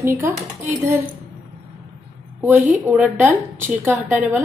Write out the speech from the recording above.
का इधर वही उड़द दाल छिलका हटाने वाला।